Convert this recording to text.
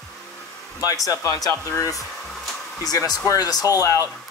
Mike's up on top of the roof. He's gonna square this hole out.